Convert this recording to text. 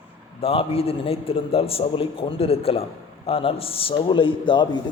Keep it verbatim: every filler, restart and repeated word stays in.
தாவீது நினைத்திருந்தால் சவுலை கொன்றிருக்கலாம். ஆனால் சவுலை தாவீது.